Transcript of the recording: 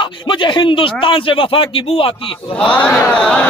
मुझे हिंदुस्तान से वफा की बू आती है।